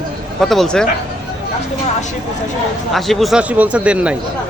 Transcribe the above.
কত বলছে? 80-85 বলছে, দেন নাই।